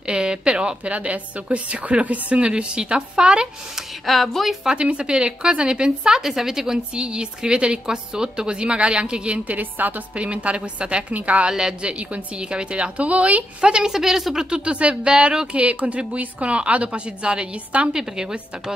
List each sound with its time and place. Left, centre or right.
0.0 s a woman's voice: centre
4.0 s speech: centre
4.6 s a woman's voice: right
10.1 s a woman's voice: right
11.5 s a woman's voice: centre
13.6 s a woman's voice: centre